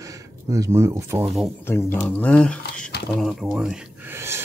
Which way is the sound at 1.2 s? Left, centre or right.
Centre.